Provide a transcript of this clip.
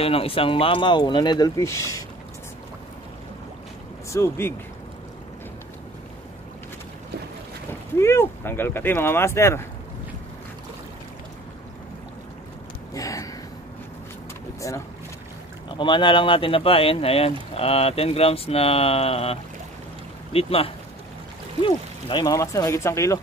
Ng isang mamaw na needlefish. So big. Whew! Tanggal kati mga master. Yan. Ito, ano. Kumana lang natin na pain. Ayan. 10 grams na litma. Whew! Laki mga master, mahigit 1 kilo.